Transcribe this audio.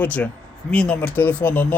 Отже, мій номер телефону.